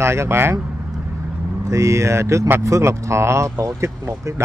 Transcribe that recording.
Các bạn. Thì trước mặt Phước Lộc Thọ tổ chức một cái.